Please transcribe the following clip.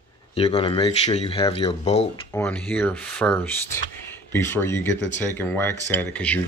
You're going to make sure you have your bolt on here first before you get to taking wax at it, because you